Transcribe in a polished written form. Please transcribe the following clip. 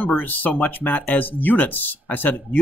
Numbers so much, Matt, as units. I said